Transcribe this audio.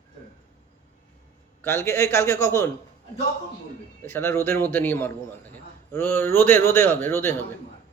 কালকে, এই কালকে কখন? যখন বলবে। শালা রোদের মধ্যে নিয়ে মারবো মালটাকে। রোদে রোদে হবে, রোদে হবে।